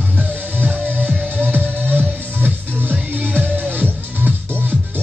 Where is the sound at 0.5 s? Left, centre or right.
Right.